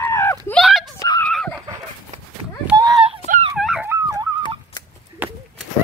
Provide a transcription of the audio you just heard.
Monster! Monster!